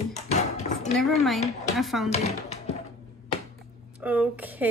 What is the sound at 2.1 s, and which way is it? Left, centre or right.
Speech, centre.